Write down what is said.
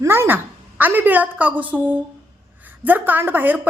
नाही ना. आम्ही बिळात का घुसू? जर कांड बाहेर.